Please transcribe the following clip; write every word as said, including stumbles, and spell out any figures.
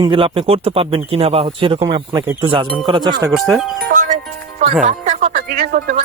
দিলে আপনি করতে পারবেন কিনা বা হচ্ছে এরকম আপনাকে একটু জাজমেন্ট করার চেষ্টা করছে। পরে পরে হ্যাঁ। বাচ্চার কথা জিজ্ঞেস করতে।